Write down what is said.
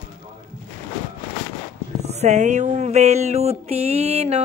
Sei un vellutino.